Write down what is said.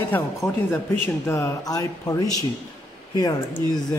According the patient eye position, here is.